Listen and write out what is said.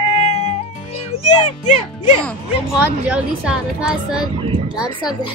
वो बहुत जल्दी से आ रहा था, ऐसा डर सा गया।